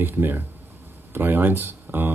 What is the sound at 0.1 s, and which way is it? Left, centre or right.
Speech, right.